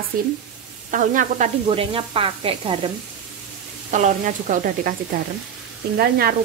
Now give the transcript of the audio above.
Asin. Tahunya aku tadi gorengnya pakai garam. Telurnya juga udah dikasih garam. Tinggal nyaru.